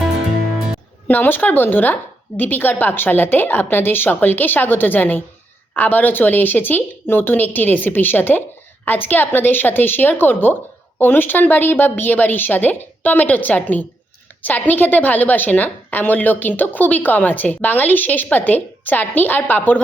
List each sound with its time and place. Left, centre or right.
1.0 s a woman's voice: left